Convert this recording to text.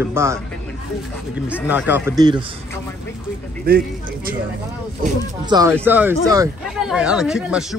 Buy it. They give me some knockoff Adidas. Big. Oh, I'm sorry, sorry, sorry. Man, I done kicked my shoe.